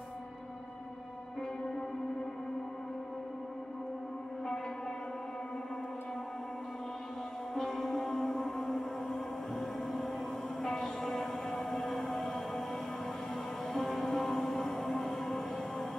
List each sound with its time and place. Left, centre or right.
7.5 s music: centre
10.6 s a sound: centre
13.7 s music: centre